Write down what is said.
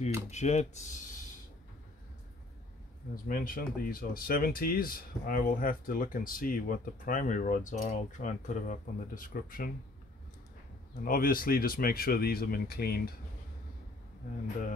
Two jets. As mentioned, these are 70s. I will have to look and see what the primary rods are. I'll try and put it up on the description. And obviously just make sure these have been cleaned. And